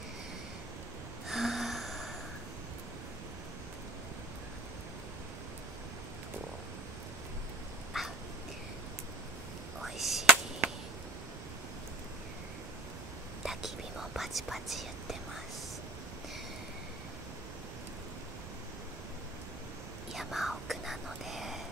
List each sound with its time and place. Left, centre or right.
1.3 s gasp: centre
8.0 s dog: centre
9.8 s a sound: centre
10.6 s a sound: right
13.4 s whispering: centre
20.2 s whispering: centre